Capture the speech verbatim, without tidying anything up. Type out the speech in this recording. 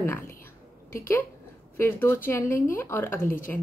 बना लिया, ठीक है। फिर दो चैन लेंगे और अगली चैन।